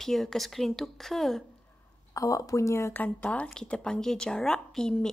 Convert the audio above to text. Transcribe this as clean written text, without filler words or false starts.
Peer ke skrin tu ke awak punya kanta, kita panggil jarak image.